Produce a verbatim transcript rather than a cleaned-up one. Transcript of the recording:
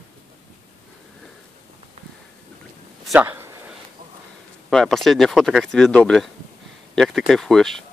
Все. Давай, последнее фото, как тебе добре. Як ты кайфуешь.